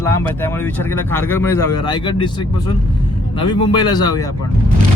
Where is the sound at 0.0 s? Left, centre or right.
Centre.